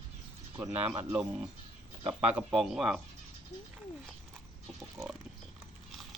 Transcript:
ขวดน้ำอัดลมกับปลากระป๋องเปล่า อุปกรณ์